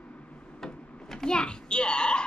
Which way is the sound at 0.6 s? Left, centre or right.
Centre.